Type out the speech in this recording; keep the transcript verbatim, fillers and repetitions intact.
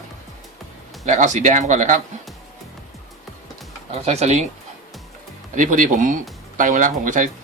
แล้วเอาสีแดงมาก่อนเลยครับ แล้วก็ใช้สลิง อันนี้พอดีผมเติมมาแล้วผมก็ใช้